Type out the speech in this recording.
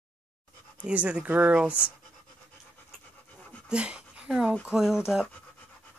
These are the girls. They're all coiled up.